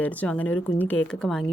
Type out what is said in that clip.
വിചാരിച്ചു. അങ്ങനെ ഒരു കുഞ്ഞ് കേക്കൊക്കെ വാങ്ങി.